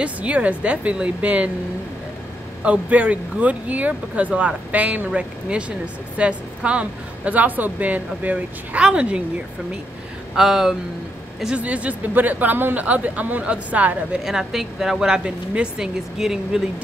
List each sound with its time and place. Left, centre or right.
0.0 s speech: centre
2.6 s speech: centre
10.3 s speech: centre
11.5 s speech: centre
14.2 s speech: centre